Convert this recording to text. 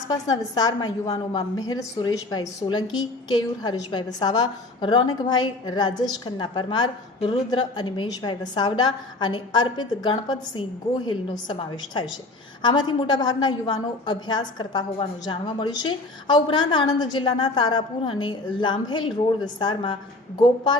આસપાસના વિસ્તારમાં યુવાનોમાં મિહિર સુરેશભાઈ સોલંકી, કેયુર હરીશભાઈ વસાવા, રોનકભાઈ રાજેશ ખન્ના પરમાર, રુદ્ર અનિમેશભાઈ વસાવડા અને અર્પિત ગણપતસિંહ ગોહિલનો સમાવેશ થાય છે. આમાંથી મોટાભાગના યુવાનો અભ્યાસ કરતા હોવાનું જાણવા મળ્યું છે. આ ઉપરાંત આણંદ જિલ્લાના તારાપુર અને લાંભેલ રોડ વિસ્તારમાં ગોપાલ.